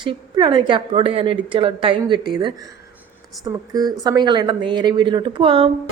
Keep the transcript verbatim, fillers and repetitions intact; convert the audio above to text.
പക്ഷേ ഇപ്പോഴാണ് എനിക്ക് അപ്ലോഡ് ചെയ്യാൻ എഡിറ്റ് ചെയ്യാനുള്ള ടൈം കിട്ടിയത്. സോ നമുക്ക് സമയം കളയേണ്ട, നേരെ വീഡിയോയിലോട്ട് പോവാം.